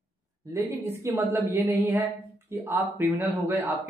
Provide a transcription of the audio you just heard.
लेकिन इसकी मतलब ये नहीं है कि आप क्रिमिनल हो गए, आपके।